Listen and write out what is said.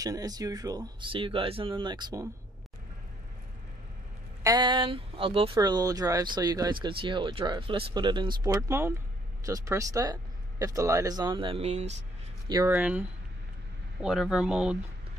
As usual, see you guys in the next one. And I'll go for a little drive so you guys could see how it drives. Let's put it in sport mode. Just press that. If the light is on, that means you're in whatever mode.